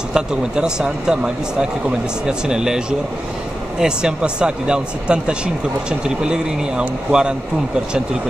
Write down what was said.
Soltanto come Terra Santa, ma è vista anche come destinazione leisure, e siamo passati da un 75% di pellegrini a un 41% di pellegrini.